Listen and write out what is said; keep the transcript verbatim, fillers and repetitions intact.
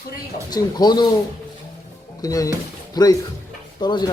지금 건우 그년이 브레이크 떨어지라.